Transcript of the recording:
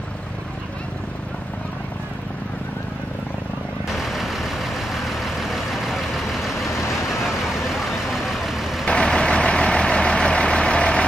(no speech)